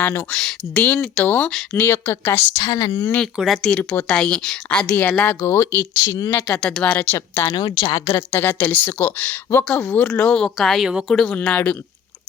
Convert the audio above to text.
దీనితో నీ యొక్క కష్టాలన్నీ కూడా తీరిపోతాయి. అది ఎలాగో ఈ చిన్న కథ ద్వారా చెప్తాను, జాగ్రత్తగా తెలుసుకో. ఒక ఊర్లో ఒక యువకుడు ఉన్నాడు.